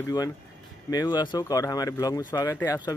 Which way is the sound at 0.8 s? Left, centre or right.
Centre.